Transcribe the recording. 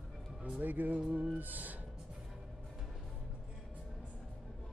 Legos.